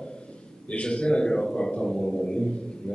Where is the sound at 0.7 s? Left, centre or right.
Left.